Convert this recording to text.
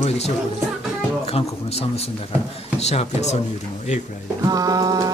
ごいでしょ、これ。韓国のサムスンだから、シャープやソニーよりも A くらい。あ。